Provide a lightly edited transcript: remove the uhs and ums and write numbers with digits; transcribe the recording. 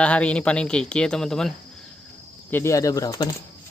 Hari ini panen keiki ya teman-teman. Jadi ada berapa nih?